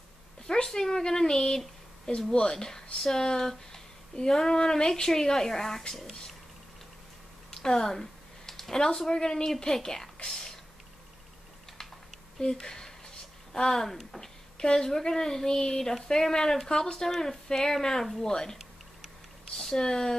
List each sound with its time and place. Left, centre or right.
0.7 s speech: centre
7.5 s speech: centre
10.2 s whispering: centre
12.4 s speech: centre
18.2 s a sound: centre
19.5 s speech: centre